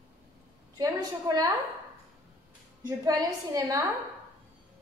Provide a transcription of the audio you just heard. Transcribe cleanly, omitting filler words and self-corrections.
Tu aimes le chocolat? Je peux aller au cinéma?